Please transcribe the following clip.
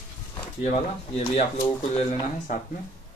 ये वाला, ये भी आप लोगों को ले लेना है साथ में।